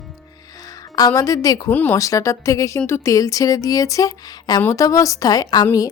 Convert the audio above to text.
আমাদের দেখুন মশলাটার থেকে কিন্তু তেল ছেড়ে দিয়েছে। এমতাবস্থায় আমি